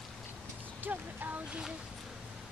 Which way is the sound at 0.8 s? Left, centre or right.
Right.